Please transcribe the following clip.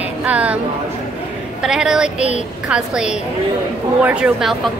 But I had a cosplay wardrobe malfunction.